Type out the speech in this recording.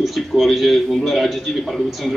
Vtipkovali, že on byl rád, že jezdí do Pardubice.